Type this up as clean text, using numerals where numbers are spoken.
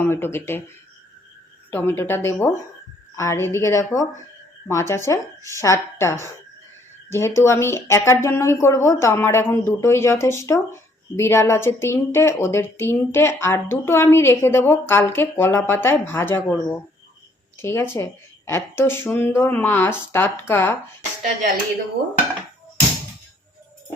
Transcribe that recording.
Tomato কেটে টমেটোটা দেব। আর এদিকে দেখো মাছ আছে 7টা। যেহেতু আমি একার জন্যই করব, তো আমার এখন দুটোই যথেষ্ট। বিড়াল আছে 3টে, ওদের 3টে, আর দুটো আমি রেখে দেবো, কালকে কলা পাতায় ভাজা করব। ঠিক আছে, এত সুন্দর মাছ টাটকা। গ্যাসটা জ্বালিয়ে দেবো।